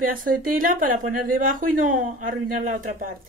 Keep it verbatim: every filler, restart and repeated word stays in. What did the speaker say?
Pedazo de tela para poner debajo y no arruinar la otra parte.